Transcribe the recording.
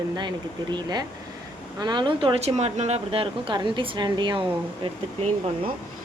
தான் எனக்கு தெரியல. ஆனாலும் தொடச்சி மாட்டினாலும் அப்படி தான் இருக்கும். கரண்டி ஸ்டாண்டையும் எடுத்து க்ளீன் பண்ணோம்.